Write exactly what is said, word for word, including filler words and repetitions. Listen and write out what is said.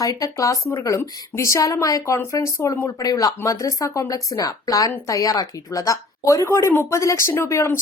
Hi tech class മുറികളും വിശാലമായ conference ഹാളും ഉൾപ്പെടെയുള്ള മദ്രസ കോംപ്ലക്സിന് പ്ലാൻ തയ്യാറാക്കിയിട്ടുള്ളത്. ഒരു കോടി മുപ്പത് ലക്ഷം രൂപയോളം.